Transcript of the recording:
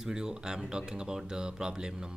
Video I am talking about the problem number.